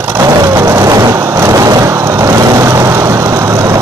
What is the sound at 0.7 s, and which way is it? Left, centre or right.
Vehicle, right.